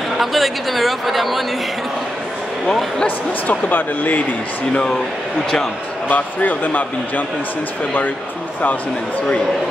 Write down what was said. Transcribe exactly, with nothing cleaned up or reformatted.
I'm gonna give them a run for their money. Well, let's, let's talk about the ladies, you know, who jumped. About three of them have been jumping since February two thousand and three.